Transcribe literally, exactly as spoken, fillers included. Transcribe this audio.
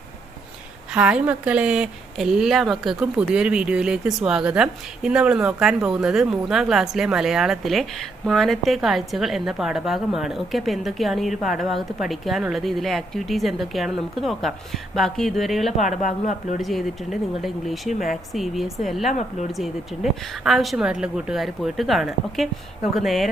Hi മക്കളെ, എല്ലാ മക്കൾക്കും പുതിയൊരു വീഡിയോയിലേക്ക് സ്വാഗതം. ഇന്ന് നമ്മൾ നോക്കാൻ പോകുന്നത് മൂന്നാം ക്ലാസ്സിലെ മലയാളത്തിലെ മാനത്തെ കാഴ്ചകൾ എന്ന പാഠഭാഗമാണ്. ഓക്കെ, അപ്പോൾ എന്തൊക്കെയാണ് ഈ ഒരു പാഠഭാഗത്ത് പഠിക്കാനുള്ളത്, ഇതിലെ ആക്ടിവിറ്റീസ് എന്തൊക്കെയാണെന്ന് നമുക്ക് നോക്കാം. ബാക്കി ഇതുവരെയുള്ള പാഠഭാഗങ്ങളും അപ്ലോഡ് ചെയ്തിട്ടുണ്ട്. നിങ്ങളുടെ English, maths, E V S എല്ലാം അപ്ലോഡ് ചെയ്തിട്ടുണ്ട്. ആവശ്യമായിട്ടുള്ള കൂട്ടുകാർ പോയിട്ട് കാണാം. ഓക്കെ, നമുക്ക് നേരെ.